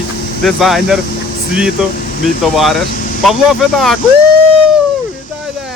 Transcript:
Дизайнер світу, мій товариш Павло Федак. У-у-у! Вітайте!